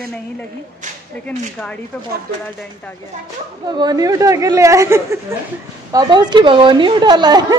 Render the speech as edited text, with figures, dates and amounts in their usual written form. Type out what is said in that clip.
नहीं लगी, लेकिन गाड़ी पे बहुत बड़ा डेंट आ गया है। भगोनी उठा के ले आए पापा, उसकी भगोनी उठा लाए।